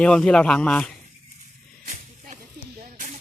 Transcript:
นี่ผมที่เราถางมา